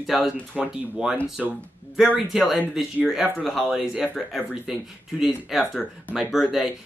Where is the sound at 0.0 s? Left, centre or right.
Centre.